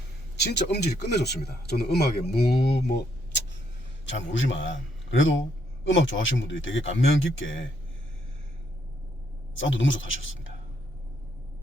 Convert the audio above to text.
진짜 음질이 끝내줬습니다. 저는 음악에 잘 모르지만 그래도 음악 좋아하시는 분들이 되게 감명 깊게 사운드 너무 좋다 하셨습니다.